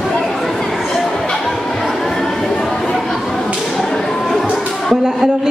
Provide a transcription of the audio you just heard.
Voilà, alors.